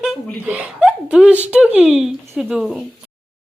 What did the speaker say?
দুষ্টু কি শুধু।